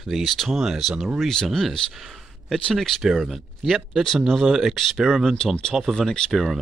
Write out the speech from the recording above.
these tyres, and the reason is it's an experiment. Yep, it's another experiment on top of an experiment.